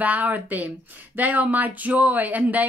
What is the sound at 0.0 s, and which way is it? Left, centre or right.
A woman's voice, right.